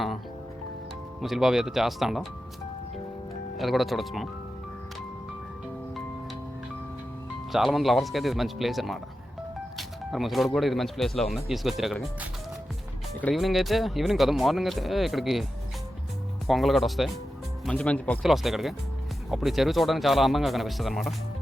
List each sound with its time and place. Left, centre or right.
1.2 s speech: centre
3.6 s speech: centre
7.5 s speech: centre
13.3 s speech: centre
16.5 s speech: centre
17.7 s speech: centre
18.2 s speech: centre